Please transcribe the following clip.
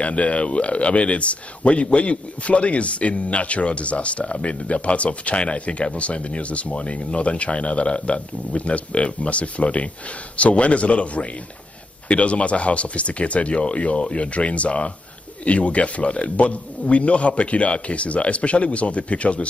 And I mean, it's flooding is a natural disaster. I mean, there are parts of China, I think I even saw in the news this morning, northern China, that witnessed massive flooding. So when there's a lot of rain, it doesn't matter how sophisticated your drains are, you will get flooded. But we know how peculiar our cases are, especially with some of the pictures we